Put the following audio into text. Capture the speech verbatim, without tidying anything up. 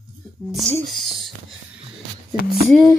This, this.